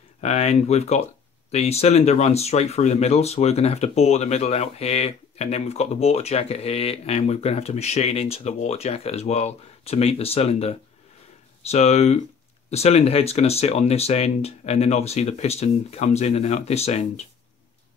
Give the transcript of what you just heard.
And we've got the cylinder runs straight through the middle, so we're going to have to bore the middle out here, and then we've got the water jacket here, and we're going to have to machine into the water jacket as well to meet the cylinder. So the cylinder head's going to sit on this end, and then obviously the piston comes in and out this end.